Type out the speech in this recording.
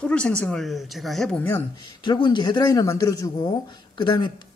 표를 생성을 제가 해보면 결국 이제 헤드라인을 만들어주고 그 다음에